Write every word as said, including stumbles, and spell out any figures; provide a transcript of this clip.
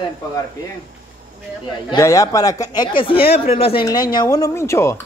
Pagar bien. De allá, de allá para acá. Es que siempre lo hacen leña uno, Mincho.